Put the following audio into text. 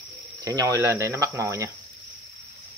Sẽ nhoi lên để nó bắt mồi nha.